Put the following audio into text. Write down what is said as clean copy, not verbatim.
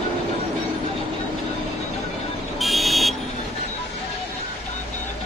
(no speech)